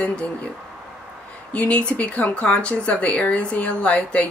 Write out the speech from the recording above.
Sending you. You need to become conscious of the areas in your life that